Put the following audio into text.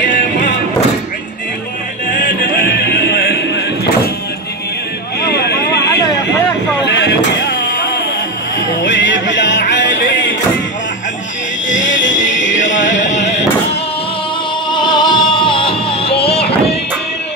ما عندي ولد غيره، يا دنيا وبلا علي راح امشي للديره.